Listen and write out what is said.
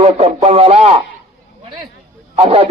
संपन्न झाला. अशा.